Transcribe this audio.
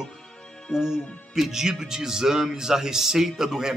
o pedido de exames, a receita do remédio.